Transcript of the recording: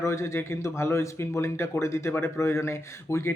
রয়েছে, যে কিন্তু ভালো স্পিন বোলিংটা করে দিতে পারে প্রয়োজনে। উইকেট।